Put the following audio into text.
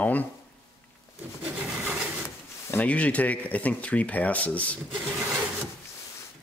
And I usually take, I think, 3 passes.